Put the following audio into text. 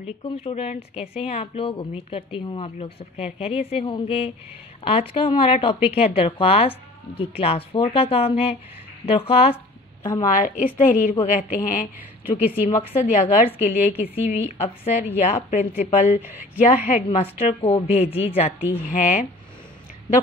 वालेकुम स्टूडेंट्स, कैसे हैं आप लोग? उम्मीद करती हूँ आप लोग सब खैर खैरियत से होंगे। आज का हमारा टॉपिक है दरख्वास्त। ये क्लास 4 का काम है। दरख्वास्त हमारे इस तहरीर को कहते हैं जो किसी मकसद या गर्ज़ के लिए किसी भी अफसर या प्रिंसिपल या हेडमास्टर को भेजी जाती है।